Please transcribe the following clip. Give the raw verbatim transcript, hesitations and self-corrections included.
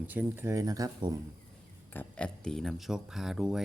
เช่นเคยนะครับผม กับแอดตีนำโชคพารวย